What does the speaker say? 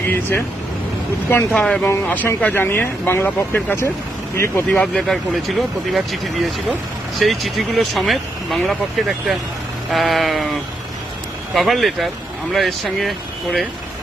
গিয়েছে, উৎকণ্ঠা এবং আশঙ্কা জানিয়ে বাংলা পক্ষের কাছে কিছু প্রতিবাদ লেটার করেছিল, প্রতিবাদ চিঠি দিয়েছিল। সেই চিঠিগুলো সমেত বাংলা পক্ষের একটা কভার লেটার আমরা এর সঙ্গে করে।